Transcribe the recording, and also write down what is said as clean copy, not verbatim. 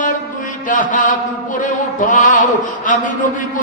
দুইটা হাত উপরে উঠাও, আমি নবী।